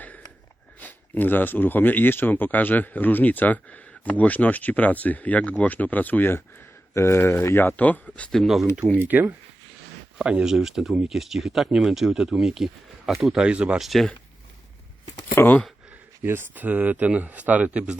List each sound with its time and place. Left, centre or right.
0.8 s speech: left
6.9 s speech: left
7.4 s speech: left
7.8 s speech: left
8.3 s speech: centre
9.0 s speech: right
10.2 s speech: centre
13.4 s speech: centre
13.7 s speech: centre
15.4 s speech: left
16.2 s speech: right